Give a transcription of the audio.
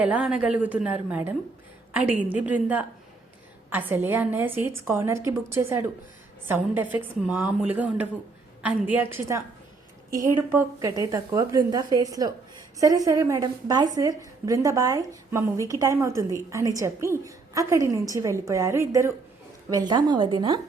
ఎలా అనగలుగుతున్నారు మేడం? అడిగింది బృంద. అసలే అన్నయ్య సీట్స్ కార్నర్కి బుక్ చేశాడు, సౌండ్ ఎఫెక్ట్స్ మామూలుగా ఉండవు అంది అక్షిత. ఏడుపు ఒక్కటే తక్కువ బృంద ఫేస్లో. సరే సరే madam, bye sir, Brinda bye, మా మూవీకి టైం అవుతుంది అని చెప్పి అక్కడి నుంచి వెళ్ళిపోయారు ఇద్దరు. వెళ్దామా వదినా?